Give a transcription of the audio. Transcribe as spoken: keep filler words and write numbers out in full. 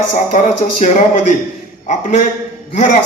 साताराच्या शहरामध्ये आपलं एक घर.